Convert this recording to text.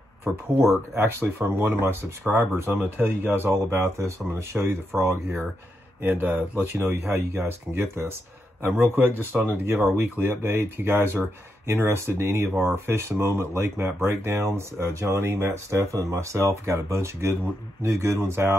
For pork, actually from one of my subscribers. I'm going to tell you guys all about this. I'm going to show you the frog here and let you know how you guys can get this. Real quick, just wanted to give our weekly update. If you guys are interested in any of our Fish the Moment lake map breakdowns, Johnny, Matt Stefan, and myself got a bunch of new good ones out.